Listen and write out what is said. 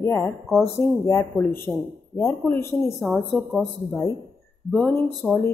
Air causing air pollution. Air pollution is also caused by burning solid.